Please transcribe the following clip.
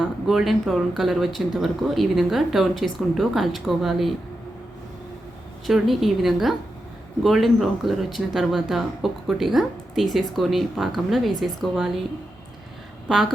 Golden brown colour వచ్చేంత వరకు ఈ విధంగా టర్న్ చేసుకుంటూ కాల్చుకోవాలి. చూడండి, ఈ విధంగా golden brown colour వచ్చిన తర్వాత ఒక్కొక్కటిగా తీసేసుకొని పాకంలో వేసేసుకోవాలి. పాకం.